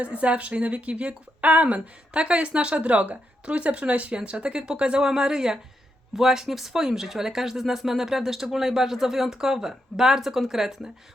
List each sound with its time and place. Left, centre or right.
0.0 s a woman's voice: right; by 10.9 s centre